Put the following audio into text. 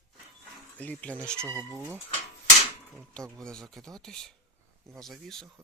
Ліплене з чого було. От так буде закидатись. На завісах.